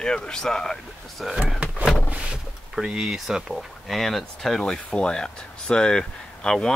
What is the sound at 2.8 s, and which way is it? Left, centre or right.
Speech, centre.